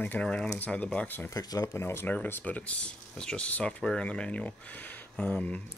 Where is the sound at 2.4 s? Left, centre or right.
Left.